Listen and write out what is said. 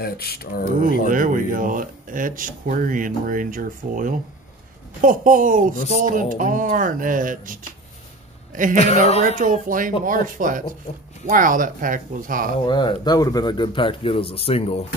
Etched are Ooh, there we go. Etched Quirion Ranger foil. Oh, Scalding Tarn etched. And a Retro Flame Marsh Flats. Wow, that pack was hot. All right. That would have been a good pack to get as a single.